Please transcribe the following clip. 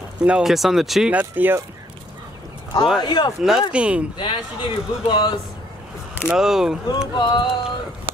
No. Kiss on the cheek? Nothing. Yep. What? You have nothing. Damn, she gave you blue balls. No. Blue balls.